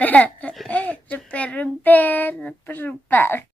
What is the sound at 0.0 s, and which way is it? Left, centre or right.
Speech, centre.